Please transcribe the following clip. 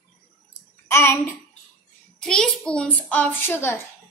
and 3 spoons of sugar.